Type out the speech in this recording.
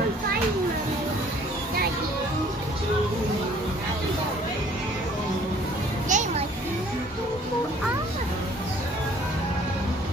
Find Mommy. Daddy. They might be looking for us.